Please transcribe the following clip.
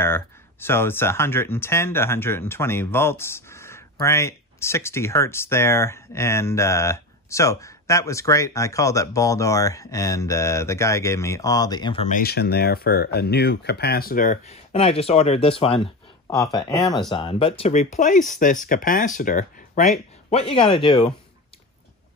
So it's 110 to 120 volts, right? 60 hertz there. And so that was great. I called up Baldor, and the guy gave me all the information there for a new capacitor. And I just ordered this one off of Amazon. But to replace this capacitor, right, what you got to do